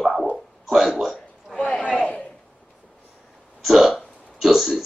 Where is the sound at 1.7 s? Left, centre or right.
Left.